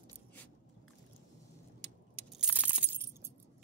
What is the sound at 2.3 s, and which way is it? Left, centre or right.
Coin, centre.